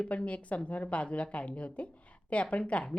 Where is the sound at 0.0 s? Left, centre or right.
Left.